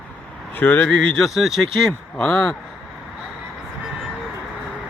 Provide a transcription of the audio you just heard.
Şöyle bir videosunu çekeyim. Ana.